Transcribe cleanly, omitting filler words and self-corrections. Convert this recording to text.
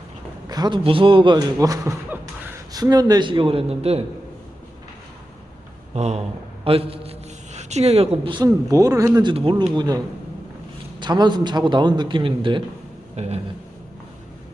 하도 무서워가지고 수면 내시경을 했는데, 아니, 솔직히 얘기하고 무슨 뭐를 했는지도 모르고 그냥 잠 한숨 자고 나온 느낌인데, 예.